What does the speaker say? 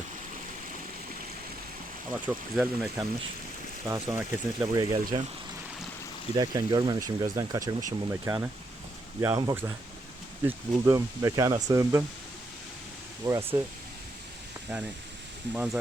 Ama çok güzel bir mekanmış. Daha sonra kesinlikle buraya geleceğim. Giderken görmemişim, gözden kaçırmışım bu mekanı. Yağmurda ilk bulduğum mekana sığındım. Burası yani manzara.